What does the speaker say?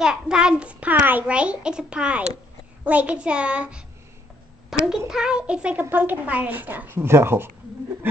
Yeah, that's pie, right? It's a pie. Like it's a pumpkin pie? It's like a pumpkin pie and stuff. No.